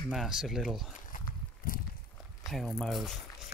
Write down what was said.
Massive little pale mauve.